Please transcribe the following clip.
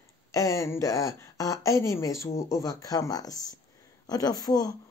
And our enemies will overcome us. Ɔdɔfoɔ.